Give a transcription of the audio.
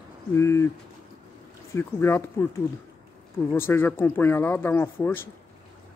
E fico grato por tudo, por vocês acompanhar lá, dar uma força.